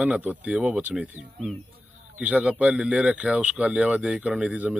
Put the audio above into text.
मेहनत होती है वो बचनी थी। किसी का पहले ले रखा है उसका लेवा देई करनी थी जमीन।